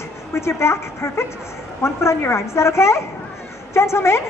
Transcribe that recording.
With your back, perfect. One foot on your arm. Is that okay? Gentlemen?